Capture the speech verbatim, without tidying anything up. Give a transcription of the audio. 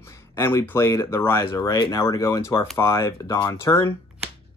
And we played the Raiza, right? Now we're gonna go into our five Don turn.